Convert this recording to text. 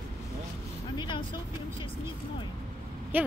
Maar Milan, zo'n filmpje is niet mooi.